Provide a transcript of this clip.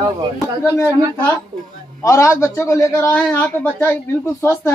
Hospital में admit था और आज बच्चे को लेकर आए हैं। यहाँ पे बच्चा बिल्कुल स्वस्थ है।